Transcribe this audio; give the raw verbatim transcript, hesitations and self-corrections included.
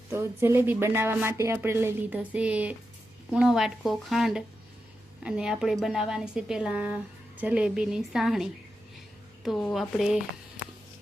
તો જલેબી બનાવવા માટે આપણે લઈ લીધો છે પૂણો વાટકો ખાંડ અને આપણે બનાવવાની છે પહેલાં જલેબીની સાહણી. તો આપણે.